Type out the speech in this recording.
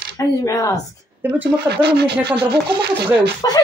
حنجمع راسك. دابا نتوما كضربوا ملي حنا كنضربوكم ما كتبغيوش.